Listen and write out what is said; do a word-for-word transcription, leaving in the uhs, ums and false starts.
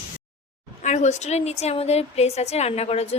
আর হোস্টেলের নিচে আমাদের প্লেস আছে রান্না করার জন্য।